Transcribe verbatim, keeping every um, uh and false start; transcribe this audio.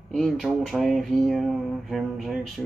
en, to, tre, fire, fem, seks, syv.